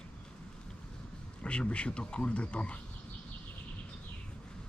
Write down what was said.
Żeby się to kurde tam.